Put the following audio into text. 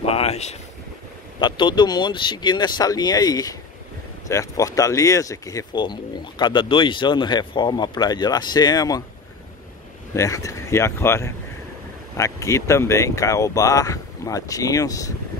Mas tá todo mundo seguindo essa linha aí, certo? Fortaleza, que reformou, a cada 2 anos reforma a Praia de Iracema, certo? E agora aqui também, Caiobá, Matinhos.